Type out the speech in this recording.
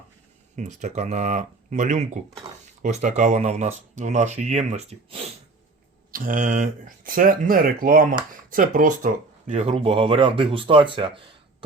Ось така на малюнку. Ось така вона в нас в нашій ємності. Це не реклама, це просто, грубо говоря, дегустація.